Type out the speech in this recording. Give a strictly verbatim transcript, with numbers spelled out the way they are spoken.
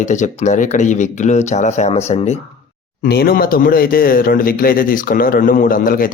అయితే చెప్తున్నారు. ఇక్కడ ఈ విగ్గులు చాలా ఫేమస్ అండి. నేను మా తమ్ముడు అయితే రెండు విగ్గులు అయితే తీసుకున్నాం. రెండు మూడు వందలకి అయితే.